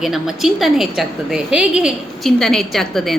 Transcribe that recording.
ನಮ್ಮ ಚಿಂತನೆ ಹೆಚ್ಚಾಗ್ತದೆ. ಹೇಗೆ ಚಿಂತನೆ ಹೆಚ್ಚಾಗ್ತದೆ?